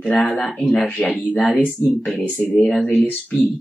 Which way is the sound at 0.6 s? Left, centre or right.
Centre.